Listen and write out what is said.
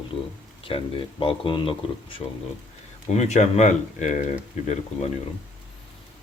Olduğu, kendi balkonunda kurutmuş olduğu bu mükemmel biberi kullanıyorum.